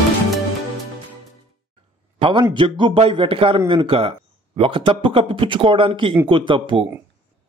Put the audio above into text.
పవన్ జగ్గుబాయ్ వెటకారం వెనుక ఒక తప్పు కప్పిపుచ్చుకోవడానికి ఇంకో తప్పు.